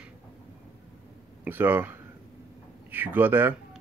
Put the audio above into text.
So you go there.